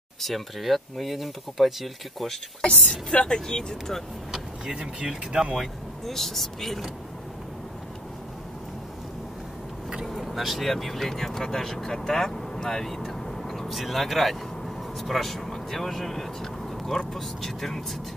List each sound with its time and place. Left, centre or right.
0.2 s speech: centre
2.6 s speech: centre
4.7 s speech: centre
6.0 s speech: centre
10.0 s speech: centre